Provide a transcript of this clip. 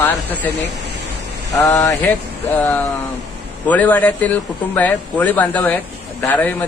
महाराष्ट्र सैनिक. हे कोळीवाड्यातील कुटुंब आहे, कोळी बांधव आहेत धारावीमध्ये.